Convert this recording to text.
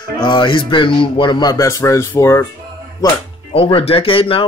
He's been one of my best friends for, what, over a decade now?